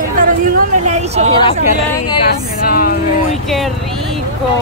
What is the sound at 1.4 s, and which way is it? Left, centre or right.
Speech, centre.